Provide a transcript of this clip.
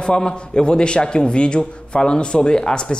Forma, eu vou deixar aqui um vídeo falando sobre as